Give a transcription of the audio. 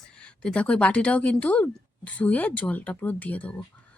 তো দেখো এই বাটিটাও কিন্তু ধুয়ে জলটা পুরো দিয়ে দেবো।